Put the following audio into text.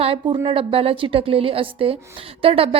पूर्ण डब्याला चिटकलेली असते. तर डब्या